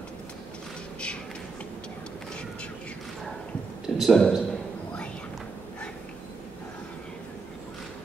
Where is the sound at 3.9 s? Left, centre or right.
Centre.